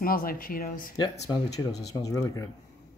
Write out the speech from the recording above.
Smells like Cheetos. Yeah, it smells like Cheetos. It smells really good.